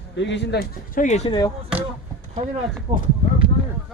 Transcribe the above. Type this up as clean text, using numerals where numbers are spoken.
여기 계신다. 저기 계시네요. 사진 하나 찍고.